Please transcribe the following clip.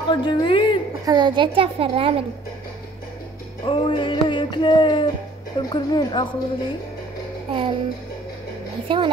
جميل. لقد وجدتها في الرمل. أوه يا إلهي يا كلير، يمكن مين آخذه لي؟ ليس.